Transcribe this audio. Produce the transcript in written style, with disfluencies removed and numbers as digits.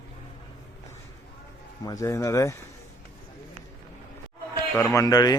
मजा येणार आहे. तर मंडळी.